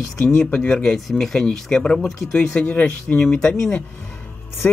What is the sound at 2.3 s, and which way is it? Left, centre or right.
Speech, left.